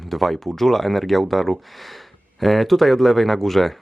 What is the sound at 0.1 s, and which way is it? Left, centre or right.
Speech, centre.